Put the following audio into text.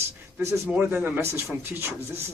This is more than a message from teachers. This is